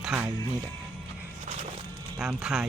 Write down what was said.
ถ่ายอยู่นี่แหละ ตามถ่าย